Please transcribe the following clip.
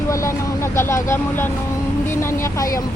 Wala nang nag-alaga mula nung hindi na niya kayang.